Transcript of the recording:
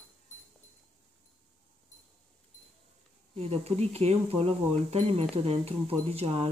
E dopodiché un po' alla volta gli metto dentro un po' di giallo.